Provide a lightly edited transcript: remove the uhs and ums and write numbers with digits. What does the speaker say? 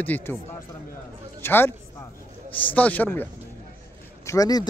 ديتو شحال؟ 1600 80.